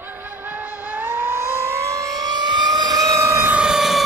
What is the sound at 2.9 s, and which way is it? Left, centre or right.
Vehicle, right.